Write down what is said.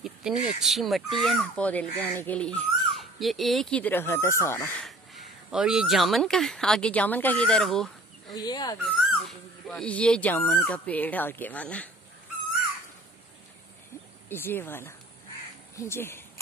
इतनी अच्छी मिट्टी है ना पौधे लगाने के लिए। ये एक ही दरख्त है सारा। और ये जामन का, आगे जामन का किधर है वो? ये आगे, ये जामन का पेड़ आगे वाला, ये वाला जी।